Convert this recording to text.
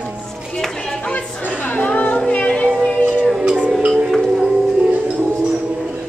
Oh, it's.